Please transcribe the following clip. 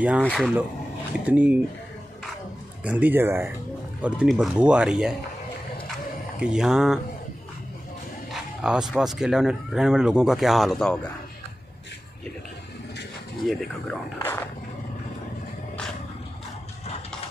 यहाँ से लोग, इतनी गंदी जगह है और इतनी बदबू आ रही है कि यहाँ आसपास के रहने वाले लोगों का क्या हाल होता होगा। ये देखिए, ये देखो ग्राउंड।